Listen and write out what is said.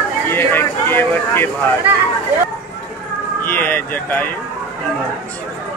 ये है केवट के भाग, ये है जटायु मोक्ष।